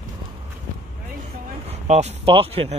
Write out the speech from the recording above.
Oh, fucking hell.